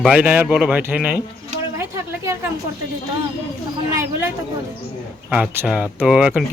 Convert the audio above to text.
ভাই নাই আর বড় ভাই ঠাই নাই? বড় ভাই থাকলে কি আর কাম করতে দিত? তখন নাই বলেই তো করি। আচ্ছা, তো এখন কি?